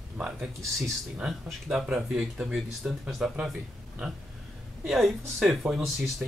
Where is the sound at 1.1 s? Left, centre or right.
Centre.